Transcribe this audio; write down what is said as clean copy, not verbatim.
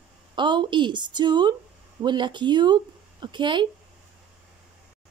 O E stone ولا cube؟ Okay.